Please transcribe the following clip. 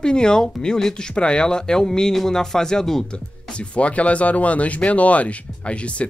Opinião, 1000 litros para ela é o mínimo na fase adulta. Se for aquelas aruanãs menores, as de